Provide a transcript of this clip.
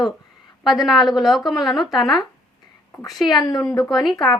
14 లోకములను తన కుక్షియందుండుకొని.